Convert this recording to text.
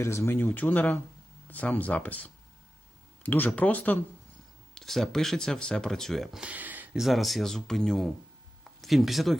Через меню тюнера сам запис. Дуже просто, все пишеться, все працює. І зараз я зупиню фільм. Після того,